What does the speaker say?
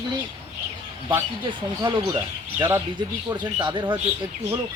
বাকি যে সংখ্যালঘুরা যারা বিজেপি করছেন তাদের হয়তো একটু হলেও।